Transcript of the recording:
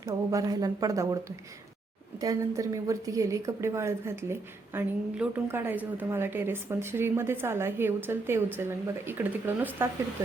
उभा राहिला आणि पडदा ओढतोय. त्यानंतर मी वरती गेली, कपडे वाळत घातले आणि लोटून काढायचं होतं मला टेरेस, पण श्रीमध्येच आला, हे उचल ते उचल, आणि बघा इकडं तिकडं नुसता फिरतोय.